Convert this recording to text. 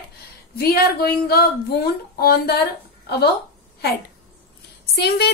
We are going a wound on our head. Same way.